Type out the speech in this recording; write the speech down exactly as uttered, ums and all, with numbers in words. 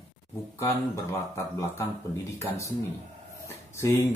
bukan berlatar belakang pendidikan seni. Sehingga